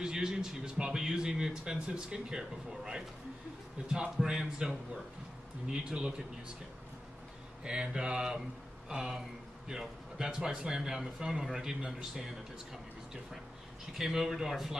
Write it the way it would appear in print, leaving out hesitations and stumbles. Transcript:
Was using, she was probably using expensive skincare before, right? The top brands don't work. You need to look at NuSkin. And, you know, that's why I slammed down the phone on her. I didn't understand that this company was different. She came over to our flat.